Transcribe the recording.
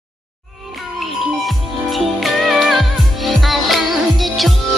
I can speak to. I found a dream.